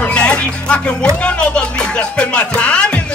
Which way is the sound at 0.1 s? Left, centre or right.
Centre.